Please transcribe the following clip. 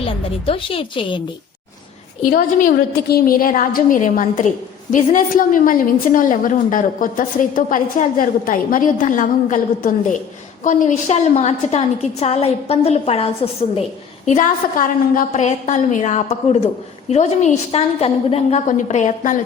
అందరితో షేర్ చేయండి. ఈరోజు మీ వృత్తికి మీరే రాజు, మీరే మంత్రి. బిజినెస్లో మిమ్మల్ని మించిన వాళ్ళు ఎవరు ఉండరు. కొత్త స్త్రీతో పరిచయాలు జరుగుతాయి మరియు ధన లాభం కలుగుతుంది. కొన్ని విషయాలు మార్చడానికి చాలా ఇబ్బందులు పడాల్సి వస్తుంది. నిరాశ కారణంగా ప్రయత్నాలు మీరు ఆపకూడదు. ఈరోజు మీ ఇష్టానికి అనుగుణంగా కొన్ని ప్రయత్నాలు.